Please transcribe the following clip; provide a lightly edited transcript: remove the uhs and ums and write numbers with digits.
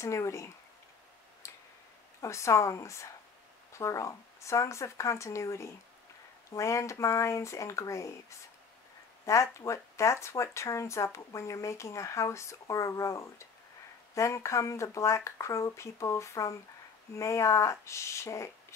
Continuity. Oh, songs, plural. Songs of continuity. Landmines and graves. That's what turns up when you're making a house or a road. Then come the Black Crow people from Mea.